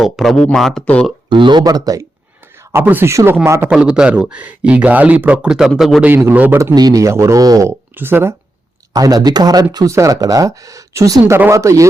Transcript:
ప్రభు మాటతో లోబడతాయి. అప్పుడు శిష్యులు ఒక మాట పలుకుతారు, ఈ గాలి ప్రకృతి అంతా కూడా ఈయనకు లోబడుతుంది, ఈయన ఎవరో. చూసారా, ఆయన అధికారాన్ని చూశారు. అక్కడ చూసిన తర్వాత.